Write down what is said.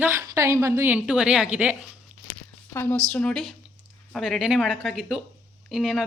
ಈಗ ಟೈಮ್ ಬಂದು 8:30 ಆಗಿದೆ ಆಲ್ಮೋಸ್ಟು. ನೋಡಿ, ಅವೆರಡೇ ಮಾಡೋಕ್ಕಾಗಿದ್ದು. ಇನ್ನೇನಾದ್ರು.